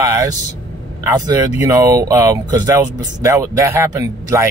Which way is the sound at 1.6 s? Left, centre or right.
Centre.